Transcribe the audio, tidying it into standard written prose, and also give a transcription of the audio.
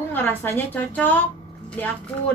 Ngerasanya cocok di aku.